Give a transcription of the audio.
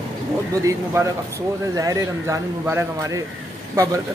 बहुत बहुत ईद मुबारक। अफसोस है, ज़ाहिर है रमज़ान मुबारक हमारे बाबरकत।